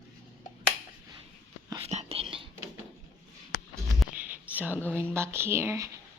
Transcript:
Off natin. So, going back here.